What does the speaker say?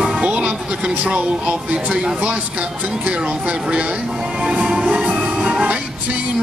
All under the control of the team vice-captain, Kieran Fevrier. 18